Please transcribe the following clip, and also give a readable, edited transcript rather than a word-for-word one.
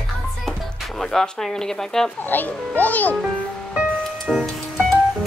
Oh my gosh, now you're gonna get back up. I love you.